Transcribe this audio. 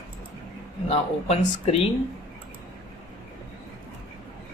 Now open screen.